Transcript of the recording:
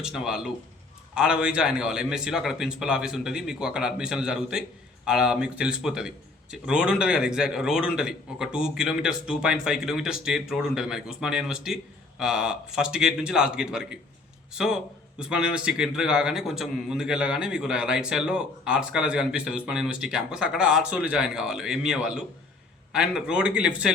వచ్చిన వాళ్ళు ఆడ పోయి జాయిన్ కావాలి. ఎంఎస్సీలో అక్కడ ప్రిన్సిపల్ ఆఫీస్ ఉంటుంది, మీకు అక్కడ అడ్మిషన్లు జరుగుతాయి, ఆడ మీకు తెలిసిపోతుంది. రోడ్ ఉంటుంది కదా, ఎగ్జాక్ట్ రోడ్ ఉంటుంది, ఒక 2 kilometers, 2.5 kilometers straight road ఉంటుంది మనకి ఉస్మానియా university first gate నుంచి లాస్ట్ గేట్ వరకు. సో ఉస్మానియా యూనివర్సిటీకి ఎంటర్ కాగానే కొంచెం ముందుకు వెళ్ళగానే మీకు రైట్ సైడ్లో ఆర్ట్స్ కాలేజ్ కనిపిస్తుంది, ఉస్మానియా యూనివర్సిటీ క్యాంపస్. అక్కడ ఆర్ట్స్ వాళ్ళు జాయిన్ కావాలి, ఎంఏ వాళ్ళు. అండ్ రోడ్కి లెఫ్ట్ సైడ్.